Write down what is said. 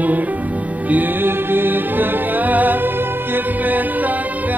Και πέταγα και πέταγα.